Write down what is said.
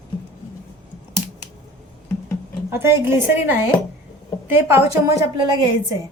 आता हे ग्लिसरीन आहे, ते पाव चम्मच आपल्याला घ्यायचं आहे.